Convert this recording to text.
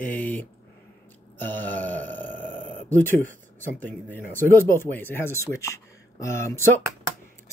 a Bluetooth something, you know. So it goes both ways. It has a switch. So.